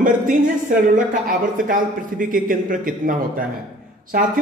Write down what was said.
Number 3 है, सौरलोलक का आवर्तकाल पृथ्वी के केंद्र पर कितना होता है। साथियों,